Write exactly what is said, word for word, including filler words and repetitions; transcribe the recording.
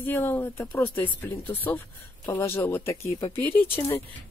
Сделал это просто из плинтусов, положил вот такие поперечины.